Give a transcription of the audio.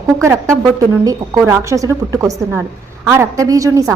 ఒక్కొక్క రక్తబొట్టు నుండి ఒక్కో రాక్షసుడు పుట్టుకొస్తున్నాడు. ఆ రక్తబీజుడిని.